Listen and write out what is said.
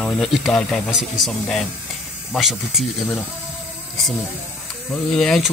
When you eat all type of something sometime, mash up your teeth, you know. You see me? But really and